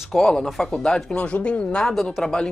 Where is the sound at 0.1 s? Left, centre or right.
Centre.